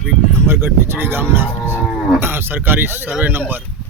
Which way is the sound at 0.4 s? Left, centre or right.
Right.